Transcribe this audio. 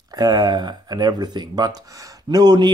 and everything. But no need.